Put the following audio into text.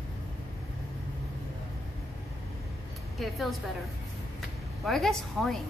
Okay, it feels better. Why are you guys hawing?